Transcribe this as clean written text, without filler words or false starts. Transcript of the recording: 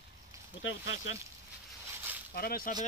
Bu tarafı tutarsan ara mesafeler.